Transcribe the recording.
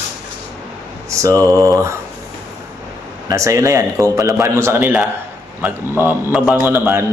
So, nasa iyo na yan. Kung palabahan mo sa kanila, mabango naman.